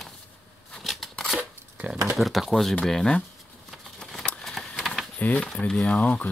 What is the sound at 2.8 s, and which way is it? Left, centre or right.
Speech, centre.